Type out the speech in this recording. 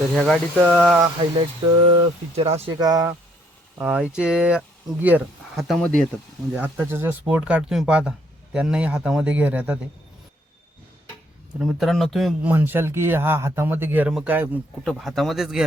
तर ह्या गाडीचा हायलाईट फीचर असे का हिचे गिअर हातामध्ये येतात. म्हणजे आत्ताचे जे स्पोर्ट कार तुम्ही पाहता त्यांनाही हातामध्ये गिअर येतात ते. तर मित्रांनो, तुम्ही म्हणशाल की हा हातामध्ये गिअर मग काय, कुठं हातामध्येच गिअर?